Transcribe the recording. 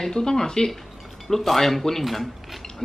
Itu tau gak sih? Lu tau ayam kuning kan?